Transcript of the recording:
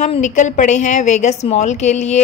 हम निकल पड़े हैं वेगस मॉल के लिए।